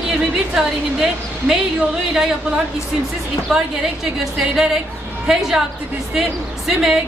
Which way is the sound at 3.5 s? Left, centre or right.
Centre.